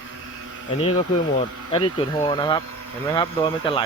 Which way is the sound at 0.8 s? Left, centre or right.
Centre.